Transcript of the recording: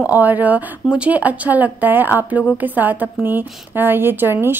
और मुझे अच्छा लगता है आप लोगों के साथ अपनी ये जर्नी।